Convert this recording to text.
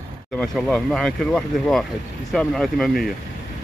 ما شاء الله معا كل واحدة واحد يسامن على 800.